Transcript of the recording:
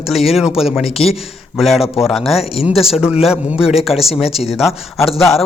7:30 மணிக்கு விளையாட போகிறாங்க. இந்த ஷெடியூலில் மும்பையுடைய கடைசி மேட்ச் இதுதான். அடுத்ததாக.